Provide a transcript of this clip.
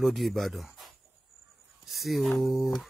Lódi Ìbàdàn sí o.